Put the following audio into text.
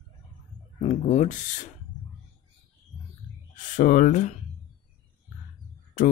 Goods sold.